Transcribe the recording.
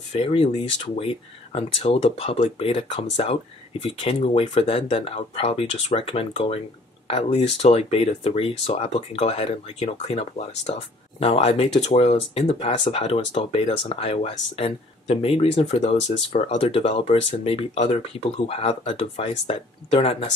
Very least wait until the public beta comes out. If you can't even wait for that, then I would probably just recommend going at least to like beta 3, so Apple can go ahead and like, clean up a lot of stuff. Now, I've made tutorials in the past of how to install betas on iOS, and the main reason for those is for other developers and maybe other people who have a device that they're not